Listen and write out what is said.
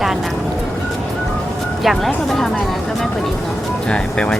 ดานัง อย่างแรกเราไปทำอะไรนะเจ้าแม่กวนอิมเนาะ ใช่ ไปไหว้